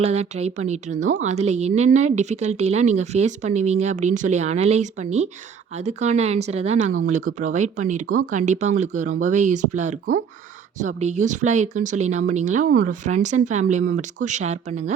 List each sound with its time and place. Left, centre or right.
0.0 s speech: right